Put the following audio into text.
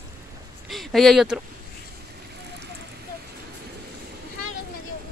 Ahí hay otro.